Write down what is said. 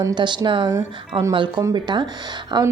ಅಂದ ತಕ್ಷಣ ಅವ್ನು ಮಲ್ಕೊಂಬಿಟ್ಟ. ಅವ್ನು.